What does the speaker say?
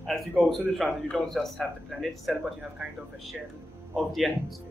As you go through the transit, you don't just have the planet itself, but you have kind of a shell of the atmosphere.